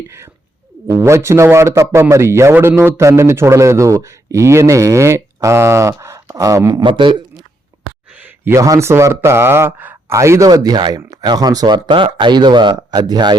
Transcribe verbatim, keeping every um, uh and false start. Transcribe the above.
వచ్చిన వాడు తప్ప మరి ఎవడునూ తండ్రిని చూడలేదు. ఈయనే ఆ ఆ మత యోహాను సువార్త ఐదవ అధ్యాయం, యోహాను సువార్త ఐదవ అధ్యాయం.